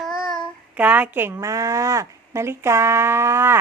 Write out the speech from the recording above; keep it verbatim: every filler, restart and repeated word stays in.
กาเก่งมาก นาฬิกา